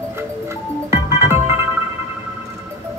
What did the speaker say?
(no speech)